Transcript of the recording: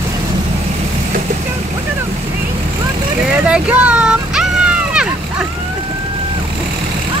Look at them, Here they come. Ah!